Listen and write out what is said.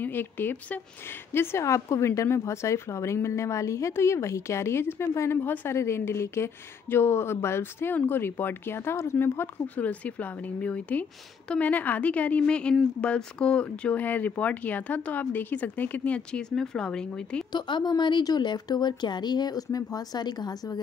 एक टिप्स जिससे आपको विंटर में बहुत सारी फ्लावरिंग मिलने वाली है। तो ये वही क्यारी है जिसमें मैंने बहुत सारे रेन लिली के जो बल्ब्स थे उनको रिपोर्ट किया था और उसमें बहुत खूबसूरत सी फ्लावरिंग भी हुई थी। तो मैंने आधी क्यारी में इन बल्ब्स को जो है रिपोर्ट किया था, तो आप देख ही सकते हैं कितनी अच्छी इसमें फ्लावरिंग हुई थी। तो अब हमारी जो लेफ्ट ओवर क्यारी है उसमें बहुत सारी घास वगैरह।